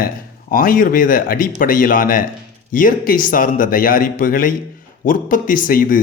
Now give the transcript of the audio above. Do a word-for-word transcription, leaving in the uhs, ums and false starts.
ஆயுர்வேத அடிப்படையிலான இயற்கை சார்ந்த தயாரிப்புகளை உற்பத்தி செய்து.